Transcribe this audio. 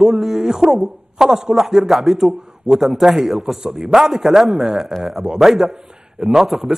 دول يخرجوا، خلاص كل واحد يرجع بيته وتنتهي القصة دي. بعد كلام أبو عبيدة الناطق.